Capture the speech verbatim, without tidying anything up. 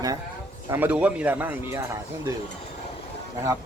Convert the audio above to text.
นะเอามาดูว่ามีอะไรบ้างมีอาหารเครื่องดื่ม นะครับ